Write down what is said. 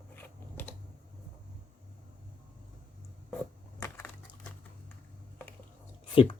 10